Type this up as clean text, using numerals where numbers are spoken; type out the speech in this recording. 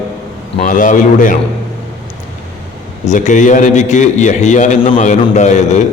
മാതാവിലൂടെയാണ്. സക്കരിയ നബിക്ക് യഹ്യ എന്ന മകനുണ്ടായത്.